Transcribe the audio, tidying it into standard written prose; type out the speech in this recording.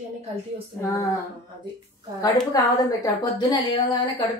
కల్తీ వస్తున్నాయి. అది కడుపుకి ఆముదం పెట్టాలి. పొద్దున్న లేవగానే కడుపు.